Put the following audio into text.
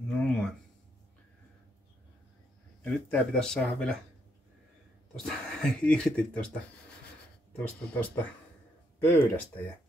Noin. Ja nyt tää pitäisi saada vielä tosta irti tosta pöydästä. Ja